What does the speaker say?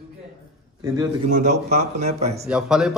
Entendeu? Tem que mandar o papo, né, parça? Já falei.